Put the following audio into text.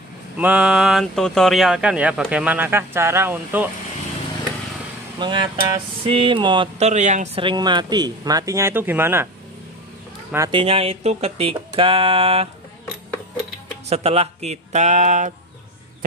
Mentutorialkan ya bagaimanakah cara untuk mengatasi motor yang sering mati. Matinya itu gimana? Matinya itu ketika setelah kita